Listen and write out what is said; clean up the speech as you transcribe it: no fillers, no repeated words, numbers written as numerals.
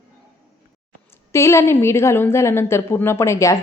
तेल आणि मीठ घालून झाल्यानंतर पूर्णपणे गॅस.